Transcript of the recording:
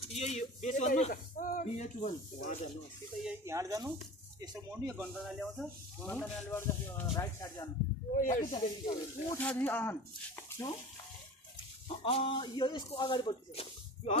यही बेस वानमा BH1 वहाँ जानु, सिधै यही यहाँ जानु, यसो मोड्नु, यो गन्धनाली आउँछ, गन्धनालीबाट राइट साइड जानु। को थाहा आहन। यो यसको अगाडिपट्टि छ। यो।